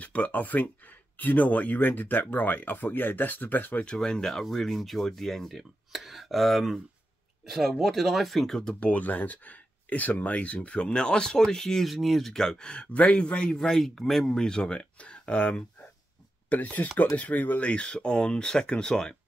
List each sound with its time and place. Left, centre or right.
0.0 s speech: left
3.8 s speech: centre
8.7 s speech: left
13.6 s speech: centre